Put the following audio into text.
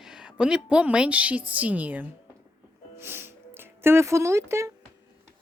Вони по меншій ціні. Телефонуйте.